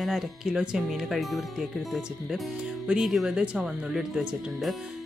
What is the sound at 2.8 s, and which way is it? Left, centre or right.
Speech, centre.